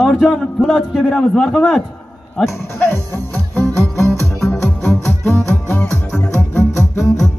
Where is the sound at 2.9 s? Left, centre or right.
Left.